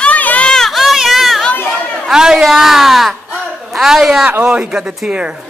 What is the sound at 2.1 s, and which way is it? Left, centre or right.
Speech, centre.